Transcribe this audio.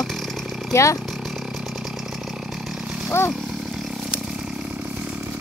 क्या? ओ।